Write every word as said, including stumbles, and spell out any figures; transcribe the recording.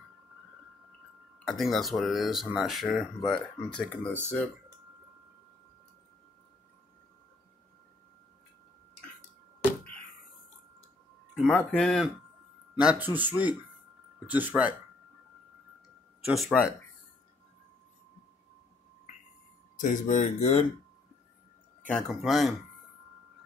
I think that's what it is. I'm not sure, but I'm taking the sip. In my opinion, not too sweet, but just right. Just right. Tastes very good. Can't complain.